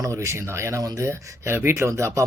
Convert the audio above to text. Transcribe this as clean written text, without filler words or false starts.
ஒரு விஷயம் தான். ஏன்னா வந்து வீட்டில் வந்து அப்பா.